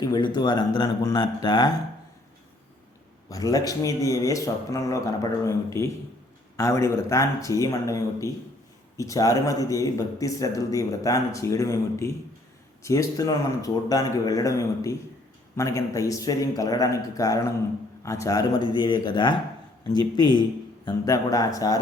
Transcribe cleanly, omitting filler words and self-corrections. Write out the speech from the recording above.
వెళుతూ వారందరూ అనుకున్నట్ట, వరలక్ష్మీదేవే స్వప్నంలో కనపడడం ఏమిటి, ఆవిడ వ్రతాన్ని చేయమండం ఏమిటి, ఈ చారుమతి దేవి భక్తి శ్రద్ధలతో ఈ వ్రతాన్ని చేయడం ఏమిటి, చేస్తున్న మనం చూడడానికి వెళ్ళడం ఏమిటి, మనకింత ఐశ్వర్యం కలగడానికి కారణం ఆ చారుమతి దేవే కదా అని చెప్పి అంతా కూడా ఆ.